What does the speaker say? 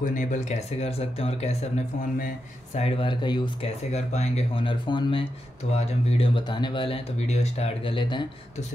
को इनेबल कैसे कर सकते हैं और कैसे अपने फ़ोन में साइड बार का यूज़ कैसे कर पाएंगे होनर फ़ोन में, तो आज हम वीडियो बताने वाले हैं। तो वीडियो स्टार्ट कर लेते हैं। तो।